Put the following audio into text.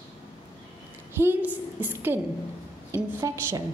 Heals skin infection.